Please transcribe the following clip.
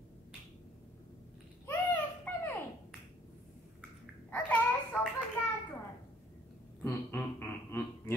Hey, it's spinning. Okay, let's open that one.